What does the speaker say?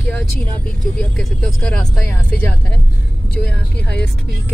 या चीना पीक जो भी आप कह सकते हैं, उसका रास्ता यहाँ से जाता है, जो यहाँ की हाईएस्ट पीक।